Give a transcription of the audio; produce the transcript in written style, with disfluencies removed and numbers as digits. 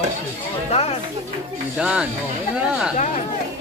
עידן. עידן.